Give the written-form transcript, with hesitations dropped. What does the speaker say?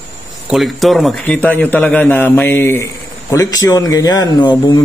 Kolektor, makikita nyo talaga na may koleksyon, ganyan, no?